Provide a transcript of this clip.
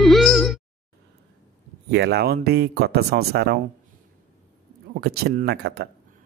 ఎలా ఉంది కొత్త సంసారం? ఒక చిన్న కథ.